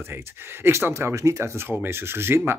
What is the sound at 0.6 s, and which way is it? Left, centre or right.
Speech, right.